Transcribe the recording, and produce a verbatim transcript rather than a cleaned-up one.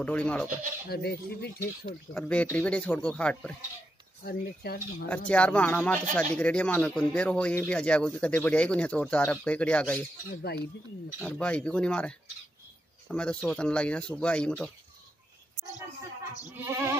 डोली मालो पर। और बेटी भी ठीक छोड़ को। और बेटरी भी छोड़ को खाट पर। और मैं चार और चार बहाना मां तो शादी करेड़ी मानो कौन बेरो हो ये भी आ जाएगो कि कदे बढ़िया ही कोनी चोर चार अब कई कड़िया आ गई। और भाई भी और भाई भी कोनी मारे। तो मैं तो सोचने लगी ना सुबह आई मैं तो।